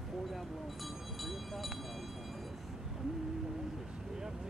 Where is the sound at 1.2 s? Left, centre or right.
Centre.